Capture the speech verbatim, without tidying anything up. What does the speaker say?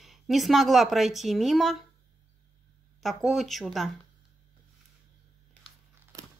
Не смогла пройти мимо такого чуда.